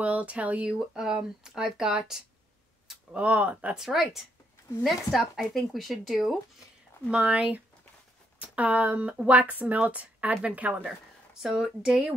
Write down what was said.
Will tell you I've got, oh, that's right. Next up, I think we should do my Waxmelt Advent Calendar. So day